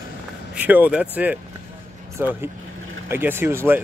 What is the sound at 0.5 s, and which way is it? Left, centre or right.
Speech, centre.